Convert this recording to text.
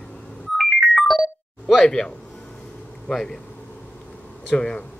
外表，外表，这样。